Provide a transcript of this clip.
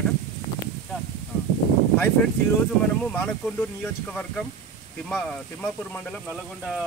Hi friends, ఈరోజు మనము మానకొండూరు నియోజకవర్గం తిమ్మాపూర్ మండలం నల్లగొండ.